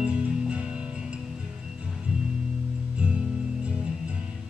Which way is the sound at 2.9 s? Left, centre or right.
Right.